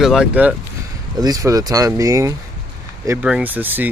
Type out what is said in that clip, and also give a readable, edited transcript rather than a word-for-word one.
It like that, at least for the time being. It brings the seat.